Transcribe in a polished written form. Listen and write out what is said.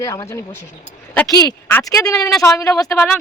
আমার জন্য বসিস। তা কি আজকের দিনে যদি না সবাই মিলে বসতে পারলাম।